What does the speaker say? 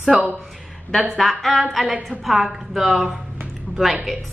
So that's that. And I like to pack the blankets.